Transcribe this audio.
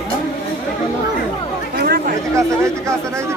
এদিকে আসেন, এদিকে আসেন, এদিকে।